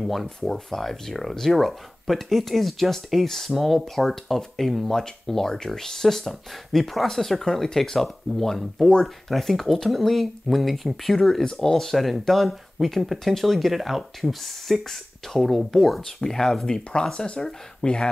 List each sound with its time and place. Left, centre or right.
0.0 s speech: centre